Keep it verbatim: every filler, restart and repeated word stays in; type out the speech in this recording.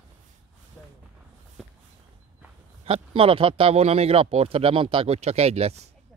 Hát maradhattál volna még raportra, de mondták, hogy csak egy lesz.